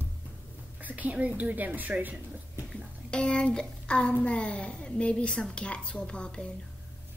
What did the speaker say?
Because I can't really do a demonstration with nothing. And maybe some cats will pop in.